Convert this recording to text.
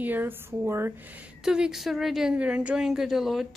Here for 2 weeks already and we're enjoying it a lot.